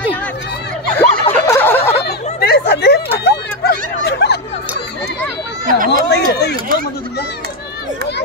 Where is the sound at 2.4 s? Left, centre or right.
Left.